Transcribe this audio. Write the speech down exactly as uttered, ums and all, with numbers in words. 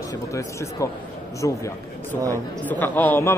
Bo to jest wszystko żółwia. Słuchaj, słuchaj, o, mama.